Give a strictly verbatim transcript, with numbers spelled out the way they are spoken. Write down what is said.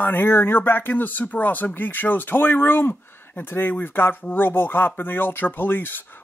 On here, and you're back in the Super Awesome Geek Show's toy room, and today we've got RoboCop and the Ultra Police.